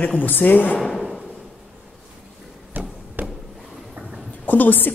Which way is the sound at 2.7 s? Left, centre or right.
Right.